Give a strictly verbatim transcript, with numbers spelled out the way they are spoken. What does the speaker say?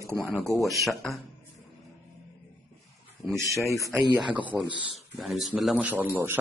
أنا جوه الشقة ومش شايف اي حاجة خالص، يعني بسم الله ما شاء الله.